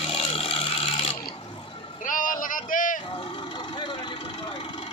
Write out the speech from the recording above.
Driver लगा दे।